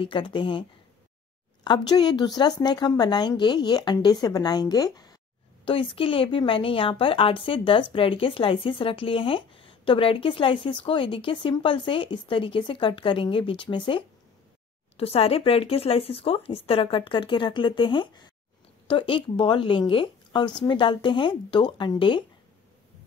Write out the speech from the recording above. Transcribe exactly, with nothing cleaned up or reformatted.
करते हैं। अब जो ये दूसरा स्नैक हम बनाएंगे ये अंडे से बनाएंगे। तो इसके लिए भी मैंने यहाँ पर आठ से दस ब्रेड के स्लाइसेस रख लिए हैं। तो ब्रेड के स्लाइसेस को ये देखिए सिंपल से इस तरीके से कट करेंगे बीच में से। तो सारे ब्रेड के स्लाइसेस को इस तरह कट करके रख लेते हैं। तो एक बॉल लेंगे और उसमें डालते हैं दो अंडे।